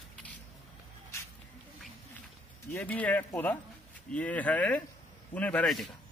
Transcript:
ये भी है पौधा, ये है पुणे वैरायटी का।